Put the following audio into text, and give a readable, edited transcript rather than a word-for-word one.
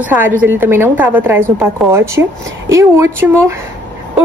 Raros, ele também não tava atrás no pacote. E o último, o